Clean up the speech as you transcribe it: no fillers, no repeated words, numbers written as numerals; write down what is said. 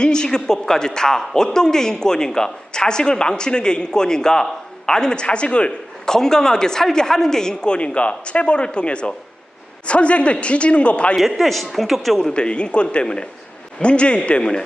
인식법까지 다 어떤 게 인권인가? 자식을 망치는 게 인권인가? 아니면 자식을 건강하게 살게 하는 게 인권인가? 체벌을 통해서. 선생들 뒤지는 거 봐. 얘 때 본격적으로 돼요. 인권 때문에. 문재인 때문에.